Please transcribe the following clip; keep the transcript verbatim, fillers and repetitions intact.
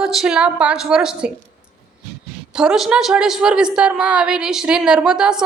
છેલ્લા પાંચ વર્ષથી ભરૂચના ઝાડેશ્વર વિસ્તારમાં આવેલી શ્રી નર્મદા.